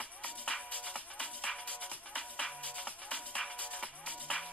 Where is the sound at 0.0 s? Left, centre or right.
Left.